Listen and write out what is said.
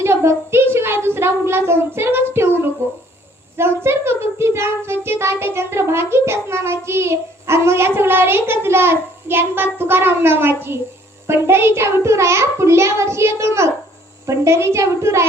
तुझ्या भक्तीशिवाय दुसरा कुठला संसर्गच ठेवू नको. संसर्ग भक्तीचा, स्वच्छता त्या चंद्रभागीच्या स्नानाची, आणि मग या सगळ्यावर एकच लस, ज्ञानबा तुकाराम नामाची. पंढरीच्या विठुराया पुढल्या वर्षी येतो मग. पंढरीच्या विठुराया.